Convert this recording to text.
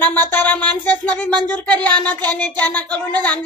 म्हातारा माणसेच बी मंजूर करी आणा त्याने, त्यांना कडूनच.